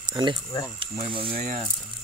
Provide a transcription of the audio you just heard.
Ăn đi. Mời mọi người nha.